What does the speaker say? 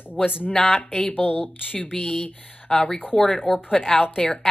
Was not able to be recorded or put out there.